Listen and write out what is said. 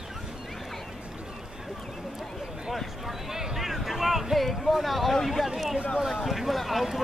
Hey, come on now. Oh, you got this kid. Come on now, kid. Come on now. Oh, come